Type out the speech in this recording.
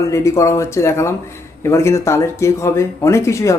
Ready করা হচ্ছে, দেখালাম। এবার কিন্তু তালের কেক হবে, অনেক কিছুই হবে।